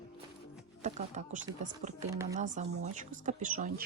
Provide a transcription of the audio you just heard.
Така також йде спортивна на замочку з капюшончиком.